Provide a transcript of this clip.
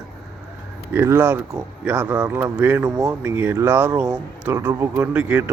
எல்லாருக்கும் யார் யாரெல்லாம் வேணுமோ நீங்கள் எல்லாரும் தொடர்பு கொண்டு கேட்டு.